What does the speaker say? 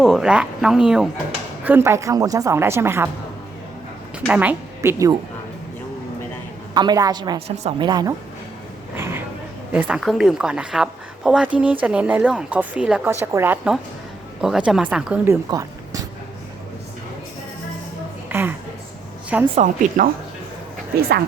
และน้องนิวขึ้นไปข้างบนชั้นสองได้ใช่ไหมครับ ได้ไหม ปิดอยู่ ยังไม่ได้ครับ เอาไม่ได้ใช่ไหมชั้นสองไม่ได้เนาะเดี๋ยวสั่งเครื่องดื่มก่อนนะครับ เพราะว่าที่นี่จะเน้นในเรื่องของ coffee แล้วก็ช็อกโกแลตเนาะโอก็จะมาสั่งเครื่องดื่มก่อน ชั้นสองปิดเนาะพี่สั่ง